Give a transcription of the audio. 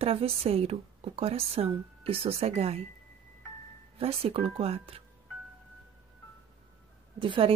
Travesseiro o coração e sossegai. Versículo 4. Diferente.